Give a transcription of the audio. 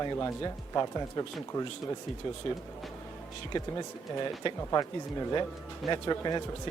Yılancı, Parta Networks'ün kurucusu ve CTO'suyum. Şirketimiz Teknopark İzmir'de Network ve Network.